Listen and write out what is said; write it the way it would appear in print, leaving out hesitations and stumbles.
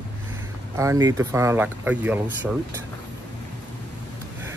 I need to find like a yellow shirt.